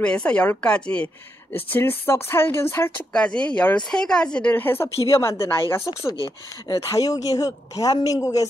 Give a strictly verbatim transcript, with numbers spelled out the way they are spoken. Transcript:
해서 열 가지, 질석, 살균, 살충까지 열세 가지를 해서 비벼 만든 아이가 쑥쑥이. 다육이 흙, 대한민국에서.